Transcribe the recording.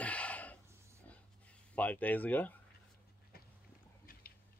5 days ago.